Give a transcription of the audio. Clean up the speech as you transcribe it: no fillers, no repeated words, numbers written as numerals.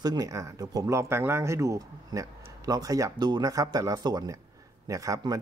ซึ่งเนี่ยเดี๋ยวผมลองแปลงร่างให้ดูเนี่ยลองขยับดูนะครับ แต่ละส่วนเนี่ยครับมัน